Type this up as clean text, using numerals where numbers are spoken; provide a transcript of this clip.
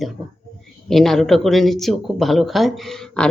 দেখো এই নাড়ুটা করে নিচ্ছি, ও খুব ভালো খায়। আর।